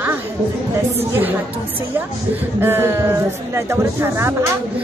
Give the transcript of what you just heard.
عهد السياحة التونسية في دورتها الرابعة.